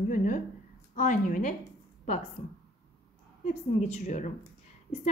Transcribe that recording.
Yönü aynı yöne baksın. Hepsini geçiriyorum.